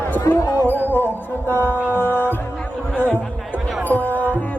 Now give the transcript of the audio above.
โชคชะตา ฟ้า